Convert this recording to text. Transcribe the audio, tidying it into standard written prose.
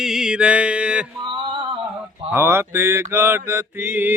રે, ફતેગઢથી.